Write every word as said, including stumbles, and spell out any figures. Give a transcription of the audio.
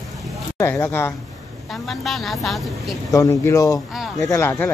เท่าไหร่ราคา ตามบ้านบ้านหาสามสิบเจ็ด ต่อหนึ่งกิโล อ่า ในตลาดเท่าไหร่